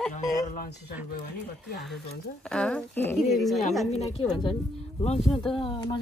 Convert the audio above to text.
Lunch season गयो भने कति हाँसो हुन्छ। हाम्रो मिना के भन्छ नि, लन्चमा त।